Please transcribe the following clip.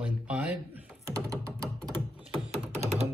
0.5.